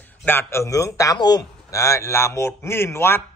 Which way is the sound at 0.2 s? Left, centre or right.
Left.